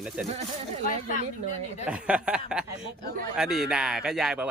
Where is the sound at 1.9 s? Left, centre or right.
Centre.